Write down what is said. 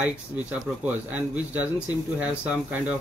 Hikes which are proposed and which doesn't seem to have some kind of